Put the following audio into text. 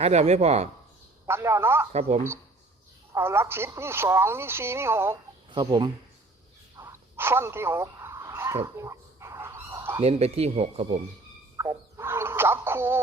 ตัดแล้วไหมพ่อ ตัดแล้วเนาะ ครับผม เอาหลักสิบมีสองมีสี่มีหก ครับผม ฟันที่หก ครับ เน้นไปที่หกครับผม ครับจับคู่